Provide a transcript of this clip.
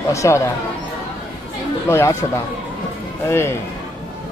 要笑的，露牙齿的，哎。